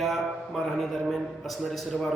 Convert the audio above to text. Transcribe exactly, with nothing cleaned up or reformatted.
या मारहाणीदरम्यान असणारे सर्व.